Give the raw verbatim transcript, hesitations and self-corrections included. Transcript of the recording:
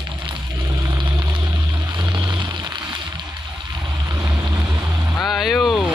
Ayo.